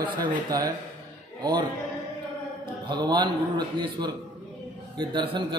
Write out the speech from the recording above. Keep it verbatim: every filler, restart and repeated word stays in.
क्षय होता है और भगवान गुरु रत्नेश्वर के दर्शन कर।